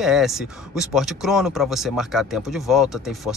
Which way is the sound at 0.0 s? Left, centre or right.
Centre.